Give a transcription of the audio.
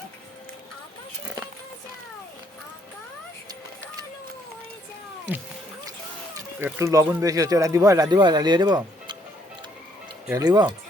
একটু লবণ বেশি হচ্ছে, এটা দিব, এটা দিব, এটা দিয়ে দেবো, এটা দিব।